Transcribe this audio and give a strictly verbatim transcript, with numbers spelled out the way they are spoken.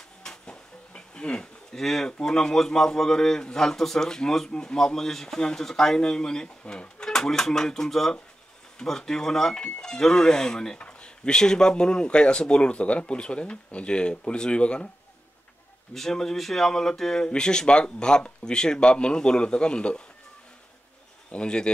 हे पूर्ण मोजमाप वगैरे झालं सर. मोजमाप म्हणजे शिक्षणाचं काही नाही म्हणे, पोलीसमध्ये तुमचं भरती होणं जरुरी आहे म्हणे. विशेष बाब म्हणून काही असं बोलवलं होतं का ना पोलीसवाल्याने, म्हणजे पोलीस विभागानं? विषय म्हणजे विषय आम्हाला ते विशेष बाब भाब विशेष बाब म्हणून बोलवलं होतं का म्हणलं, म्हणजे ते.